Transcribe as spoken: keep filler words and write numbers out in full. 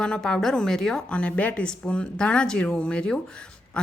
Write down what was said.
Powder ઉમેર્યો અને બે teaspoon ધાણા જીરું ઉમેર્યું.